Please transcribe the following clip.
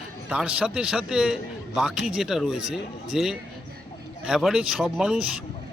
তার সাথে সাথে বাকি যেটা রয়েছে যে অ্যাভারেজ সব মানুষ।